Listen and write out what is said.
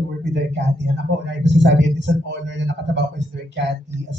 Work with Direk Cathy. And ako, lagi ko sinasabi, it's an honor na nakatrabaho ko si Direk Cathy as